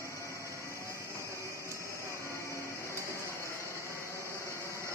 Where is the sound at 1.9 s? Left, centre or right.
Left.